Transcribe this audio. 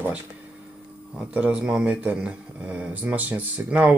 A teraz mamy ten wzmacniacz sygnału.